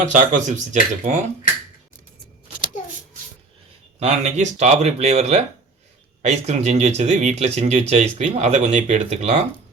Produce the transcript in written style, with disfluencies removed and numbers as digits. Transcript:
Choco chips சேர்த்துப்போம். நான் இன்றைக்கி ஸ்ட்ராபெரி ஃப்ளேவரில் ஐஸ்கிரீம் செஞ்சு வச்சது, வீட்டில் செஞ்சு வச்ச ஐஸ்கிரீம், அதை கொஞ்சம் இப்போ எடுத்துக்கலாம்.